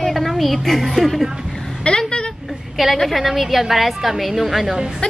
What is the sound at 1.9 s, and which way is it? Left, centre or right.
Speech, left.